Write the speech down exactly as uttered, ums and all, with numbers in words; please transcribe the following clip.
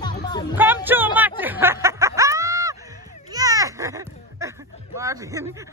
Come to Matthew. Yeah. Marvin.